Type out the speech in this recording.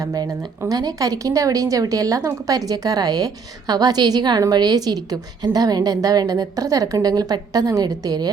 വേണമെന്ന്. അങ്ങനെ കരിക്കിന്റെ അവിടെയും ചവിട്ടിയെല്ലാം നമുക്ക് പരിചയക്കാരായേ. അപ്പോൾ ആ ചേച്ചി കാണുമ്പോഴേ ചിരിക്കും, എന്താ വേണ്ട എന്താ വേണ്ടെന്ന്. എത്ര തിരക്കുണ്ടെങ്കിലും പെട്ടെന്ന് അങ്ങ് എടുത്തു തരുവേ.